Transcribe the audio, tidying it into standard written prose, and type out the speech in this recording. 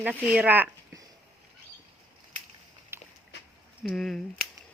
Nasira.